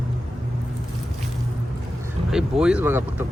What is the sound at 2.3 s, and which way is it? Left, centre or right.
Speech, centre.